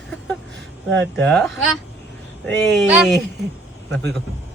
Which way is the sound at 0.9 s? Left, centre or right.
Right.